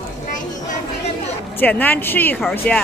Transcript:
来一个这个饼。简单吃一口先。